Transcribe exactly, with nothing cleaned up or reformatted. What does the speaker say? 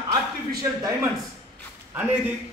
Artificial diamonds అనేది.